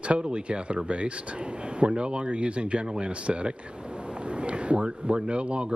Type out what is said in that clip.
Totally catheter-based. We're no longer using general anesthetic. We're no longer